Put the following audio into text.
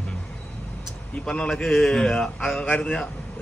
ഈ പറഞ്ഞ കണക്ക് ആ കാര്യം.